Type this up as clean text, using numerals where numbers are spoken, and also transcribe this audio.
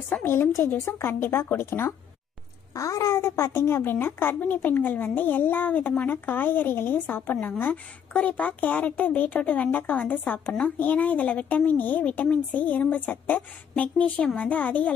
ஜூஸும் எலுமிச்சை ஜூஸும் கண்டிப்பாக குடிக்கணும். ஆறாவது பார்த்தீங்க அப்படின்னா கர்ப்பிணி பெண்கள் வந்து எல்லா விதமான காய்கறிகளையும் சாப்பிட்ணுங்க. குறிப்பாக கேரட்டு, பீட்ரூட்டு, வெண்டைக்காய் வந்து சாப்பிட்ணும். ஏன்னா இதில் vitamin A, vitamin C, இரும்பு சத்து, மெக்னீசியம் வந்து அதிக